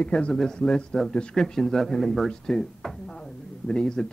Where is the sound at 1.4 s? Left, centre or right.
Centre.